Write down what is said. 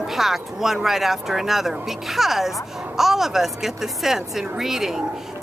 Packed one right after another, because all of us get the sense in reading.